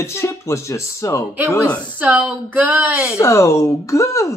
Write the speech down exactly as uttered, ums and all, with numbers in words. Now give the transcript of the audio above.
The chip was just so good. It was so good. So good.